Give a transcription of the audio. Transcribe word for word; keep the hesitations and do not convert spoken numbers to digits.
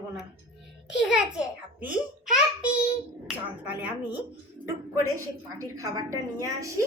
না। ঠিক আছে। হ্যাপি? হ্যাপি। চল তাহলে আমি টুক করে সে পার্টির খাবারটা নিয়ে আসি।